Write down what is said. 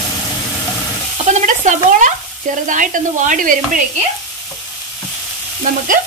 അപ്പൊ നമ്മുടെ സബോള ചെറുതായിട്ടൊന്ന് വാടി വരുമ്പോഴേക്ക് നമുക്ക്